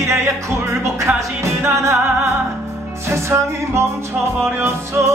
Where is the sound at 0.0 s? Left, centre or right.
Right.